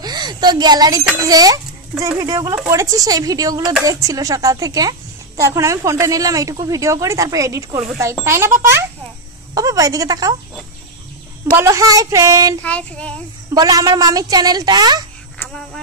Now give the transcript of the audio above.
তো গ্যালারিতে যে যে ভিডিওগুলো করেছি সেই ভিডিওগুলো দেখছিল সকাল থেকে। তো এখন আমি ফোনটা নিলাম, এইটুকু ভিডিও করি, তারপর এডিট করবো, তাই তাই না পাপা? ও পাপা এদিকে তাকাও, বলো hi friend. Hi friend. বলো আমার মামির চ্যানেলটা। আমার।